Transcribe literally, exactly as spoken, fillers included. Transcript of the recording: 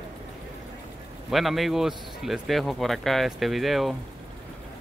Bueno amigos, les dejo por acá este video.